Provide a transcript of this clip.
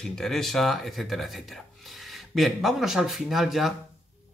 Interesa, etcétera, etcétera. Bien, vámonos al final ya.